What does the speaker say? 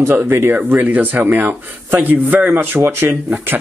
Up the video, it really does help me out. Thank you very much for watching, and I'll catch